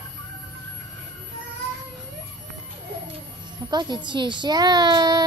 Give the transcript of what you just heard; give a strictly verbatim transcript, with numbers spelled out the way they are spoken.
Có chị chỉ xe.